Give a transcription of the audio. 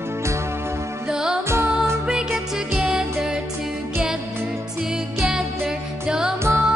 The more we get together, together, together, the more.